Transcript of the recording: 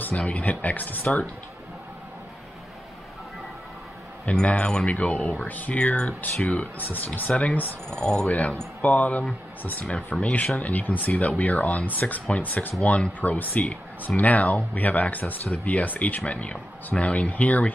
So now we can hit X to start. And now when we go over here to system settings, all the way down to the bottom, system information, and you can see that we are on 6.61 Pro C. So now we have access to the VSH menu. So now in here we